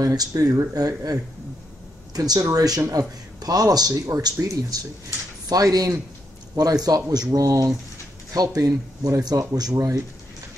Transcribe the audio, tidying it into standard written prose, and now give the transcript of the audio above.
Consideration of policy or expediency, fighting what I thought was wrong, helping what I thought was right.